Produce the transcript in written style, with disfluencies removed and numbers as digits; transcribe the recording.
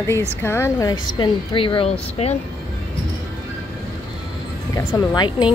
These kind where they spin three rolls spin. Got some lightning.